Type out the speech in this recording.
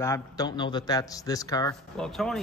I don't know that that's this car. Well, Tony